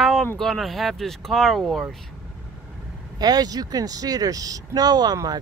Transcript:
Now I'm gonna have this car wash. As you can see, there's snow on my